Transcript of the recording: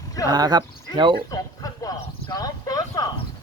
ครับแถว 2 ธันวากาเบอร์3